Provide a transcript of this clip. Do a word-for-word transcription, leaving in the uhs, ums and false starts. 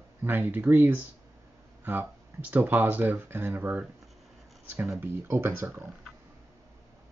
ninety degrees, uh, still positive, and then invert, it's gonna be open circle.